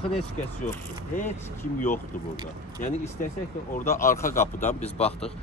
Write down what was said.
Heç kəs yoxdur. Heç kim yoxdur burada. Yəni istəsək də orada arxa qapıdan biz baxdıq.